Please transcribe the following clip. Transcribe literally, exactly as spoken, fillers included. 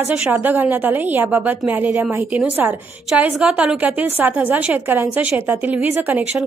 श्राद्ध घालण्यात आले. याबाबत मिळालेल्या माहितीनुसार चाळीसगाव तालुक्यातील सात हजार शेतकऱ्यांचं शेतातील वीज कनेक्शन.